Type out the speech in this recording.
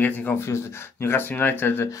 Getting confused. Newcastle United.